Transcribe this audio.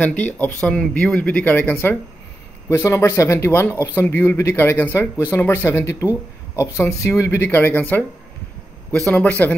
Option B will be the correct answer. Question number 71, option B will be the correct answer. Question number 72, option C will be the correct answer. Question number 7.